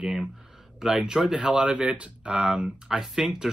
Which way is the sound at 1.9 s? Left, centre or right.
Right.